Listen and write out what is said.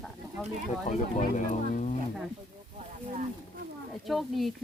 เขาเรียบร้อย เขาเรียบร้อยแล้ว แต่โชคดี